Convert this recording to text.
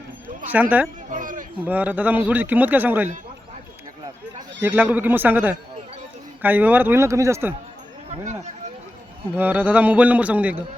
शांत आहे. बरं दादा, मग जोडीची किंमत काय सांगू राहिले? 1 लाख रुपये किंमत सांगत आहे. काही व्यवहारात होईल ना कमी जास्त? होईल ना. बरं दादा, मोबाईल नंबर सांगून दे एकदा.